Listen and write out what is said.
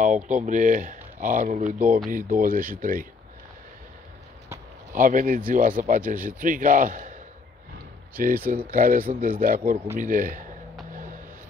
Octombrie a anului 2023. A venit ziua să facem și țuica. Cei care sunteți de acord cu mine,